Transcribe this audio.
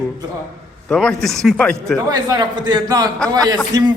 Да. Давайте знімайте. Давай зараз подивимось, на, давай я зніму.